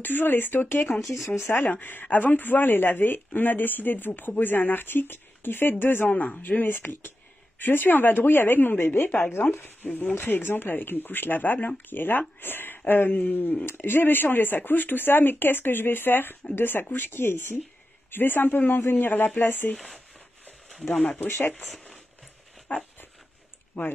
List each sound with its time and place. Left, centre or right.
0.0 s speech: left
0.9 s speech: centre
1.2 s speech: left
1.6 s speech: left
18.1 s speech: left
20.7 s speech: centre
21.2 s speech: left
22.7 s dog: left